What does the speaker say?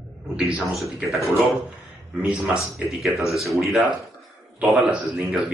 Utilizamos etiqueta color, mismas etiquetas de seguridad, todas las eslingas.